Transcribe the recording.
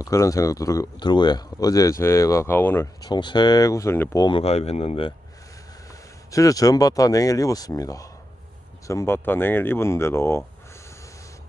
그런 생각도 들고요. 어제 제가 가온을 총 세 곳을 이제 보험을 가입했는데 실제 전부 다 냉해를 입었습니다. 전부 다 냉해를 입었는데도.